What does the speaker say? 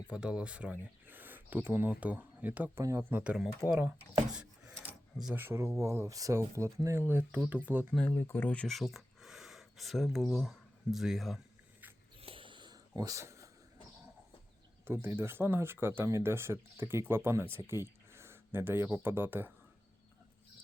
Попадало срані. Тут воно то і так понятно, термопара. Ось зашурували, все уплотнили, тут уплотнили, коротше, щоб все було дзига. Ось. Тут йде шлангочка, а там йде ще такий клапанець, який не дає попадати.